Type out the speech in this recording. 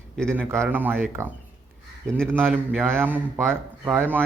ഇതിന് കാരണമായേക്കാം. എന്നിരുന്നാലും വ്യായാമം പ്രായമായ.